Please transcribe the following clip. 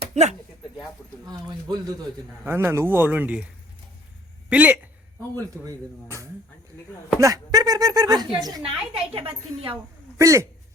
ಒಂಜಿ ಬೊಲ್ದು ತೋಜುನ. ಅಂದಂದು ಹೂವು ಅವಳುಂಡಿ ಪಿಲ್ಲಿ. ಅವು ಬೊಲ್ತು ಬೈದನು ಮಾರ್ರೆ. ನಾ, ಪೆರ್ ಪೆರ್ ಪೆರ್ ಪೆರ್ ಪೆರ್. ನಾಯಿ ದೈಟೆ ಬರ್ತೀನಿ ಅವು. ಪಿಲ್ಲಿ.